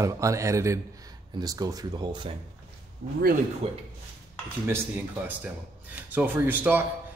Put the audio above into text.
Kind of unedited and just go through the whole thing really quick if you missed the in-class demo. So for your stock,